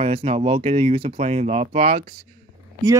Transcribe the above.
It's not well getting used to playing Roblox. Yeah.